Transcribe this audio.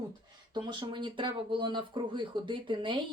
Тому що мені треба було навкруги ходити неї.